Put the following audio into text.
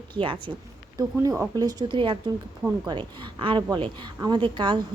কি আছে। তখনই অখিলেশ চৌধুরী একজনকে ফোন করে আর বলে, আমাদের কাজ।